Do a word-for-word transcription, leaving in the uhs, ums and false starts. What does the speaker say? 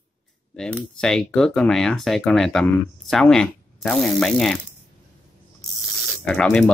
Để em xây cước con này á, xây con này tầm sáu ngàn, sáu ngàn, bảy ngàn. Đặt loại.